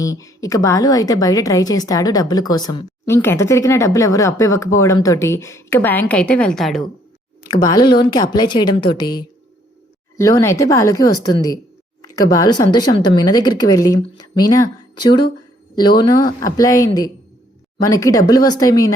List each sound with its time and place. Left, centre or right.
0.0 s a woman's voice: centre
7.4 s a woman's voice: centre